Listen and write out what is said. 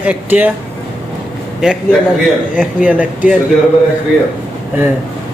এক টিয়া, এক রিয়াল। এক রিয়াল। এক রিয়াল, এক টিয়া। সৌদি আরবের 1 রিয়াল। হ্যাঁ।